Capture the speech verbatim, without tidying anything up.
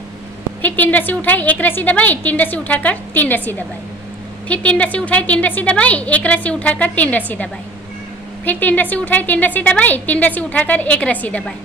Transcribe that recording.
फिर तीन रस्सी उठाई, एक रस्सी दबाई, तीन रस्सी उठाकर तीन रस्सी दबाई, फिर तीन रस्सी उठाई, तीन रस्सी दबाई, एक रस्सी उठाकर तीन रस्सी दबाई, फिर तीन रस्सी उठाई, तीन रस्सी दबाई, तीन रस्सी उठाकर एक रस्सी दबाई।